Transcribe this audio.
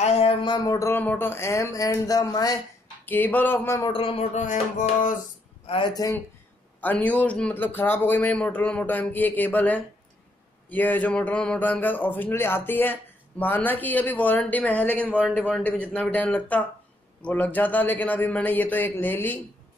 I have my Motorola Moto M and the my cable of my Motorola Moto M was, I think, unused, मतलब ख़राब हो गई मेरी Motorola Moto M की। ये cable है, ये जो Motorola Moto M का ऑफिशियली आती है, माना कि ये अभी वारंटी में है, लेकिन वारंटी में जितना भी टाइम लगता वो लग जाता, लेकिन अभी मैंने ये तो एक ले ली।